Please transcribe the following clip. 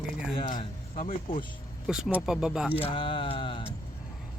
Ganyan. Yan. Kamo i-push. Push mo pababa. Yan.